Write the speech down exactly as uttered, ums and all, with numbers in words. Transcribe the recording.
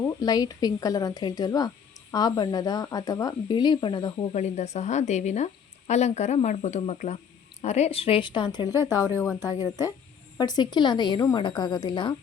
Light pink colour ಅಂತ ಹೇಳ್ತೀವಲ್ವ, ಆ ಬಣ್ಣದ ಅಥವಾ ಬಿಳಿ ಬಣ್ಣದ ಹೂಗಳಿಂದ ಸಹ ದೇವಿನ ಅಲಂಕಾರ ಮಾಡ್ಬೋದು ಮಕ್ಕಳ. ಅರೆ ಶ್ರೇಷ್ಠ ಅಂತ ಹೇಳಿದ್ರೆ ತಾವರೆ ಹೂವು ಅಂತಾಗಿರುತ್ತೆ. ಬಟ್ ಸಿಕ್ಕಿಲ್ಲ ಅಂದರೆ ಏನೂ ಮಾಡೋಕ್ಕಾಗೋದಿಲ್ಲ.